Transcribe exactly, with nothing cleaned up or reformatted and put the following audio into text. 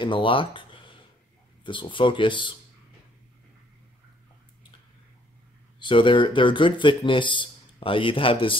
In the lock. This will focus. So they're, they're a good thickness. Uh, you have this.